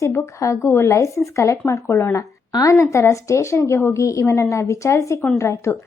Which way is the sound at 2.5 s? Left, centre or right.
Left.